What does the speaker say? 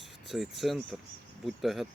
В цей центр, будьте готові.